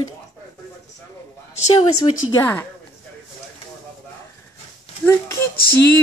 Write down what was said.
Show us what you got. Look at you.